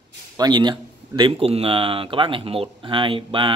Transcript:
Các bác nhìn nhá, đếm cùng các bác này, 1 2 3.